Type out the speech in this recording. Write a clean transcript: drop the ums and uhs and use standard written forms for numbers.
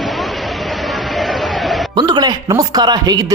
ಬಂಧುಗಳೇ ನಮಸ್ಕಾರ, ಹೇಗಿದ್ದೀರಿ?